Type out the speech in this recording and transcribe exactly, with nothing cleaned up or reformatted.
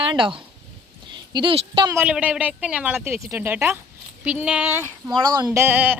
കണ്ടോ, ഇത് ഇഷ്ടം പോലെ ഇവിടെ ഇവിടെയൊക്കെ ഞാൻ വളർത്തി വെച്ചിട്ടുണ്ട് കേട്ടോ. പിന്നെ മുളകുണ്ട്.